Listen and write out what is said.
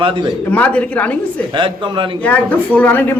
মাদি ভাই। মাদির কি রানিং হয়েছে? একদম রানিং। একদম ফুল রানিং। ডিম।